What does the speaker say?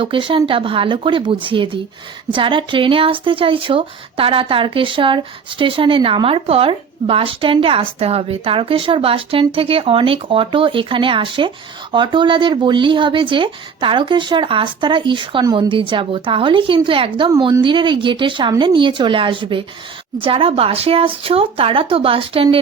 লোকেশনটা ভালো করে বুঝিয়ে দিই। যারা ট্রেনে আসতে চাইছো তারা তারকেশ্বর স্টেশনে নামার পর বাস স্ট্যান্ডে আসতে হবে। তারকেশ্বর বাস স্ট্যান্ড থেকে অনেক অটো এখানে আসে। অটোওয়ালাদের বললেই হবে যে তারকেশ্বর আস্তারা ইস্কন মন্দির যাব, তাহলে কিন্তু একদম মন্দিরের এই গেটের সামনে নিয়ে চলে আসবে। যারা বাসে আসছো তারা তো বাস স্ট্যান্ডে।